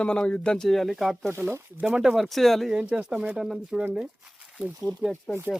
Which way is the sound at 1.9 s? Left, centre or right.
Centre.